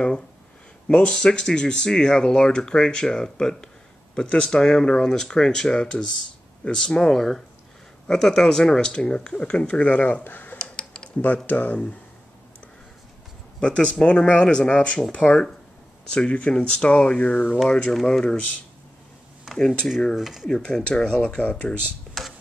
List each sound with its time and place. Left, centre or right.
0.8 s speech: centre; by 10.6 s left
10.6 s typing: centre
11.3 s speech: left
13.6 s speech: left
17.9 s speech: centre
18.2 s speech: left
20.2 s speech: centre
20.4 s speech: centre
22.1 s a sound: centre